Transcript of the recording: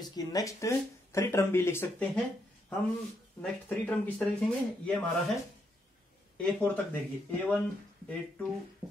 इसकी next three term भी लिख सकते हैं हम। Next three term किस तरह लिखेंगे, ये हमारा है A4 तक, देखिए A1 A2।